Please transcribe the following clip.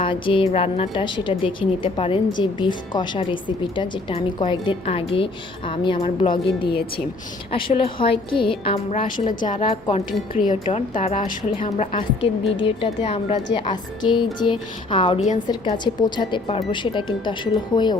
যে রান্নাটা সেটা দেখে নিতে পারেন, যে বিফ কষা রেসিপিটা, যেটা আমি কয়েকদিন আগে আমি আমার ব্লগে দিয়েছি। আসলে হয় কি, আমরা আসলে যারা কন্টেন্ট ক্রিয়েটর তারা আসলে আমরা আজকের ভিডিওটাতে আমরা যে আজকেই যে অডিয়েন্সের কাছে পৌঁছাতে পারবো সেটা কিন্তু আসলে হয়ে